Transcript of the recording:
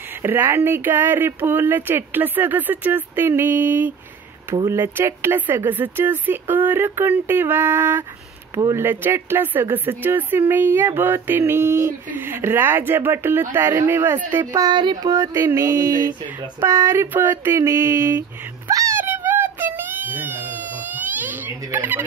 రాణిగారి పూల చెట్ల సొగసు చూస్తిని, పూల చెట్ల సొగసు చూసి ఊరుకుంటివా, పూల చెట్ల సొగసు చూసి మెయ్యబోతిని, రాజభటులు తరిమి వస్తే పారిపోతిని, పారిపోతిని, పారిపోతిని.